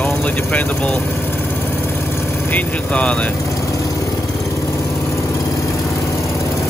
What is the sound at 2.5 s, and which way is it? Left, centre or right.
Speech, left.